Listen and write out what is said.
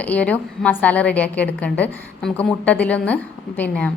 ഈ ഒരു മസാല റെഡിയാക്കി എടുക്കുന്നുണ്ട്. നമുക്ക് മുട്ട ഇതിലൊന്ന് പിന്നെ